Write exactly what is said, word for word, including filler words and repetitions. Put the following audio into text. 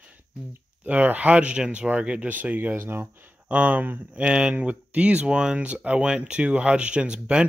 Or Hodgdon's Market, just so you guys know. Um, and with these ones, I went to Hodgdon's Bench.